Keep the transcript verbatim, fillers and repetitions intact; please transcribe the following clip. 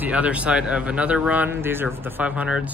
The other side of another run. These are the five hundreds.